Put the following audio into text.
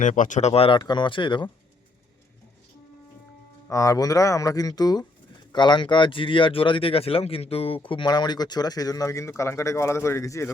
5-6টা পায়রা আটকানো আছে, এই দেখো। আর বন্ধুরা আমরা কিন্তু কালাঙ্কা জিরিয়ার জোড়া দিতে গেছিলাম, কিন্তু খুব মারামারি করছে ওরা, সেই জন্য আমি কিন্তু কালাঙ্কাটাকে আলাদা করে রেখেছি। এই দেখো।